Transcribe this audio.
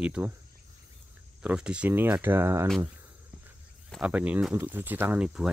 Gitu. Terus di sini ada anu apa ini untuk cuci tangan ibu.